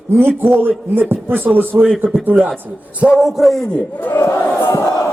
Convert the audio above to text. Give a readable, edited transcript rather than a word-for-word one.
Ніколи не підписували своєї капітуляції. Слава Україні!